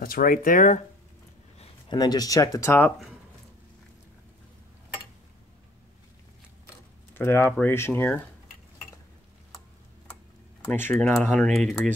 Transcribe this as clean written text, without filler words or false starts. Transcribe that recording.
That's right there. And then just check the top for the operation here. Make sure you're not 180 degrees.